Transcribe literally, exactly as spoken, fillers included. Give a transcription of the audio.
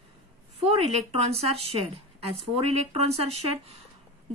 Four electrons are shared. As four electrons are shared,